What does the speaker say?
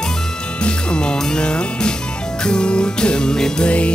Come on now, cool to me, baby.